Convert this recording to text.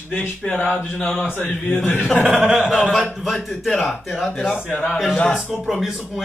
Inesperados nas nossas vidas. Não, vai ter, terá. Será? Porque a gente tem esse compromisso com